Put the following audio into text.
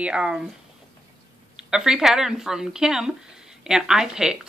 A free pattern from Kim, and I picked